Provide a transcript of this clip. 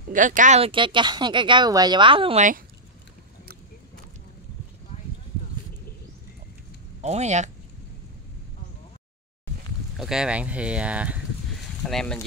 Cái bề cho bá luôn mày. Ủa hả Nhật? Ok bạn, thì anh em mình.